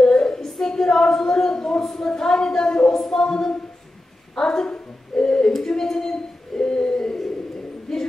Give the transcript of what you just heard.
İstekleri, arzuları doğrultusunda tayin eden bir Osmanlı'nın artık hükümetinin bir